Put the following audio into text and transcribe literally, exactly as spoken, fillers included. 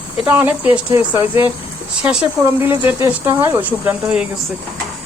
এটা অনেক টেস্ট হয়েছে, ওই যে শেষে ফোড়ন দিলে যে টেস্টটা হয় ওই সুঘ্রাণটা হয়ে গেছে।